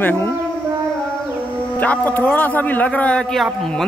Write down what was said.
मैं हूँ। क्या आपको थोड़ा सा भी लग रहा है कि आप?